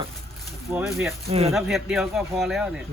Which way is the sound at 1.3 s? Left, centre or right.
Centre.